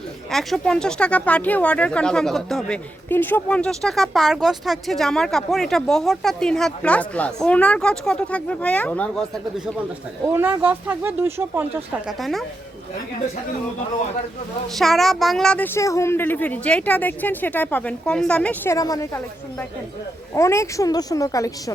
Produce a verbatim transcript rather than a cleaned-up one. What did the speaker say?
একশো পঞ্চাশ টাকা পাঠিয়ে অর্ডার কনফার্ম করতে হবে। তিনশো পঞ্চাশ টাকা পার গজ থাকছে জামার কাপড়। এটা বহরটা তিন হাত প্লাস। প্লাস। ওনার গজ কত থাকবে ভাইয়া? ওনার গজ থাকবে দুশো পঞ্চাশ টাকা। ওনার গজ থাকবে দুইশো পঞ্চাশ টাকা, তাই না? সারা বাংলাদেশে হোম ডেলিভারি, যেটা দেখছেন সেটাই পাবেন। কম দামে সেরা মানের কালেকশন দেখেন, অনেক সুন্দর সুন্দর কালেকশন।